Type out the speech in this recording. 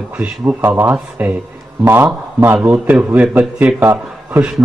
खुशबू का वास है। माँ, माँ रोते हुए बच्चे का खुश।